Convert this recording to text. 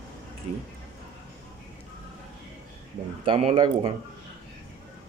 Aquí montamos la aguja.